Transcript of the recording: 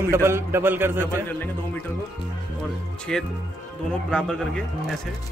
Double कर सकते हैं, डबल कर लेंगे 2 मीटर को, और छेद दोनों बराबर करके ऐसे।